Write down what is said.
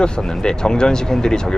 줬었는데 정전식 핸들이 적용.